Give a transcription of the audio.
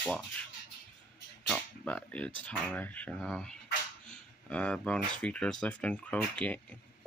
Watch. Talk about it's time now. Bonus features left and quote.